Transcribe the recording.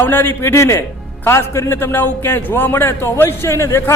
આવનારી પેઢીને ખાસ કરીને તમને આવું ક્યાંય જોવા મળે તો અવશ્ય એને દેખાડો.